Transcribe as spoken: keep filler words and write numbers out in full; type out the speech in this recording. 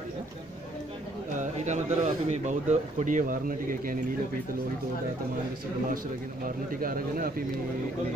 ඊට අමතරව අපි මේ බෞද්ධ කොඩියේ වර්ණ ටික, ඒ කියන්නේ නීල, පීත, ලෝහිත, ඕදාත, මාංග, සුභලාශර කියන වර්ණ ටික අරගෙන අපි මේ මේ.